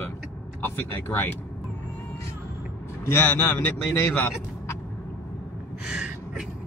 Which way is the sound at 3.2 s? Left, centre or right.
Left.